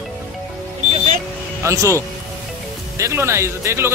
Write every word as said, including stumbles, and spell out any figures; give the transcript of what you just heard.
अंशु देख लो ना, देख लो।